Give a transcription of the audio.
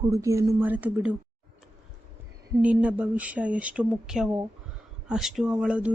ಹುಡುಗಿಯನ್ನು ಮರೆತುಬಿಡು. ನಿನ್ನ ಭವಿಷ್ಯ ಎಷ್ಟು ಮುಖ್ಯವೋ ಅಷ್ಟು ಅವಳದೂ.